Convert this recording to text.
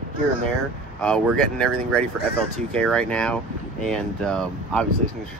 Here and there. We're getting everything ready for FL2K right now, and obviously it's going to